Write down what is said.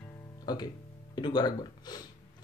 ওকে, এটুকু আরেকবার।